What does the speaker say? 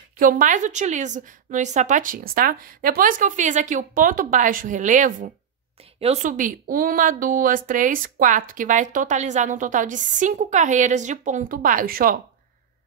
Que eu mais utilizo nos sapatinhos, tá? Depois que eu fiz aqui o ponto baixo relevo, eu subi uma, duas, três, quatro, que vai totalizar num total de 5 carreiras de ponto baixo, ó.